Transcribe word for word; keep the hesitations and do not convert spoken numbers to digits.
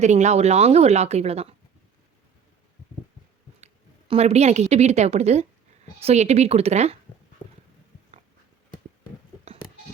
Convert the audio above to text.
தெரியுங்களா? ஒரு லாங்கு, ஒரு லாக்கு, இவ்வளோ தான். மறுபடியும் எனக்கு எட்டு பீடு தேவைப்படுது. ஸோ எட்டு பீட் கொடுத்துக்கிறேன்.